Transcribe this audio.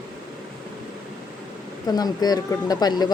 ഇപ്പം നമുക്ക് എറിക്കുട്ടന്റെ പല്ല്.